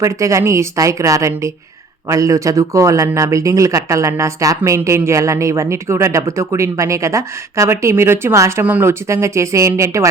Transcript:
పెడితే కానీ ఈ స్థాయికి రారండి. వాళ్ళు చదువుకోవాలన్నా, బిల్డింగ్లు కట్టాలన్నా, స్టాఫ్ మెయింటైన్ చేయాలన్నా ఇవన్నిటి కూడా డబ్బుతో కూడిన పనే కదా. కాబట్టి మీరు వచ్చి మా ఆశ్రమంలో ఉచితంగా చేసేయండి అంటే.